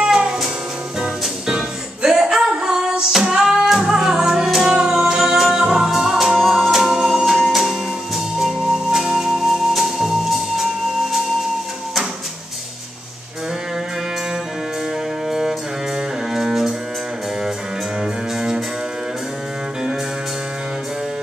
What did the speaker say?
ועל השלום.